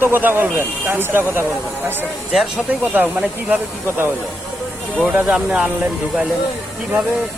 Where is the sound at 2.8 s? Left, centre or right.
Right.